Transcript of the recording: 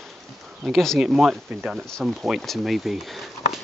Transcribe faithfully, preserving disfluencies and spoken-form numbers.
I'm guessing it might have been done at some point to maybe